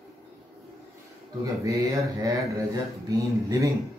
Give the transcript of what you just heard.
तो क्या where had Rajat been living?